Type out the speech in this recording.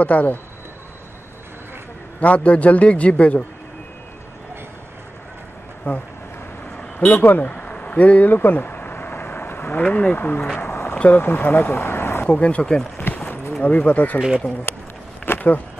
बता रहा है। हाँ, तो जल्दी एक जीप भेजो। हाँ, ये लोग कौन है? ये लोग कौन है? मालूम नहीं कौन है। चलो तुम थाना चलो, कोकेन शोकेन अभी पता चलेगा तुमको। चलो।